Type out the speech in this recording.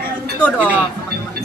Itu dong, teman-teman.